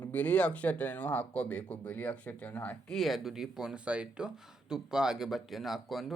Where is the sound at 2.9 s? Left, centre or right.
Centre.